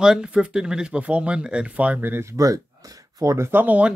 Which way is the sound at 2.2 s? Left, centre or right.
Right.